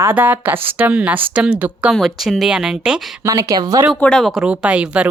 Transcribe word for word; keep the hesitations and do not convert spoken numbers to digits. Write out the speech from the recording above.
బాధ, కష్టం, నష్టం, దుఃఖం వచ్చింది అని అంటే మనకెవ్వరూ కూడా ఒక రూపాయి ఇవ్వరు.